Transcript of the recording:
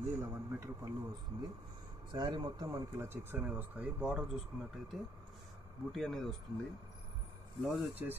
ఇలా 1 మీటర్ పళ్ళు వస్తుంది. శారీ మొత్తం మనకి ఇలా చెక్స్ అనేవి వస్తాయి. బార్డర్ చూసుకున్నట్టయితే బూటీ అనేది వస్తుంది. బ్లౌజ్ వచ్చేసి.